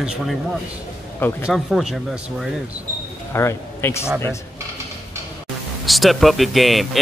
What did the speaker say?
What he wants. Okay. It's unfortunate, but that's the way it is. All right. Thanks. All right, Thanks. Step up your game.